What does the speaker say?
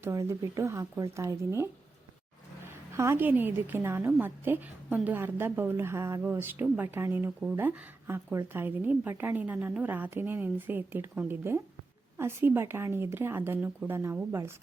ತೊಳೆದು ಬಿಟ್ಟು ಹಾಕ್ಕೊಳ್ತಾ ಇದ್ದೀನಿ. ಹಾಗೆಯೇ ಇದಕ್ಕೆ ನಾನು ಮತ್ತೆ ಒಂದು ಅರ್ಧ ಬೌಲ್ ಆಗುವಷ್ಟು ಬಟಾಣಿನೂ ಕೂಡ ಹಾಕ್ಕೊಳ್ತಾ ಇದ್ದೀನಿ. ಬಟಾಣಿನ ನಾನು ರಾತ್ರಿನೇ ನೆನೆಸಿ ಎತ್ತಿಟ್ಕೊಂಡಿದ್ದೆ. ಹಸಿ ಬಟಾಣಿ ಇದ್ದರೆ ಅದನ್ನು ಕೂಡ ನಾವು.